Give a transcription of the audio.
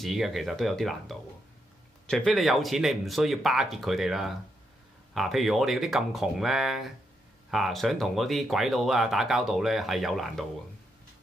嘅，其實都有啲難度。除非你有錢，你唔需要巴結佢哋啦。啊，譬如我哋嗰啲咁窮咧，啊，想同嗰啲鬼佬啊打交道咧，係有難度嘅。